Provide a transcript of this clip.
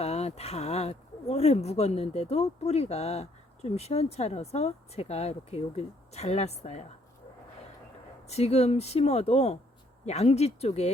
다 오래 묵었는데도 뿌리가 좀 시원찮아서 제가 이렇게 여기 잘랐어요. 지금 심어도 양지 쪽에.